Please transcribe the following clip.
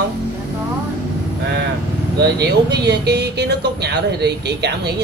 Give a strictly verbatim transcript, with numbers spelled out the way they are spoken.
Dạ có. À, rồi chị uống cái cái cái nước cốt nhạo đó thì chị cảm nghĩ như